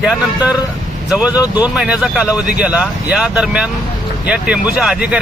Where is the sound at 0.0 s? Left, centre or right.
Centre.